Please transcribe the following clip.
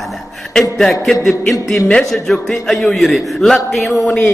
Intaa kadib intii meesha joogtay ayuu yidhi: laqinuunii.